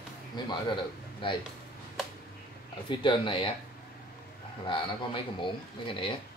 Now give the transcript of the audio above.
Mới mở ra được. Đây, ở phía trên này á là nó có mấy cái muỗng, mấy cái nĩa.